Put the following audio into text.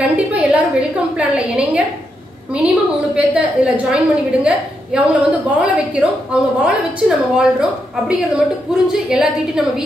கண்டிப்பா எல்லாரும் welcome பிளான்ல இணைங்க. மினிமம் 3 பேர்த்த இதுல ஜாயின் பண்ணி விடுங்க. அவங்கள வந்து வாழ வைக்கிறோம், அவங்க வாழ வச்சு நம்ம வாழ்றோம் அப்படிங்கறத மட்டும் புரிஞ்சு எல்லாத்தையும் நம்ம.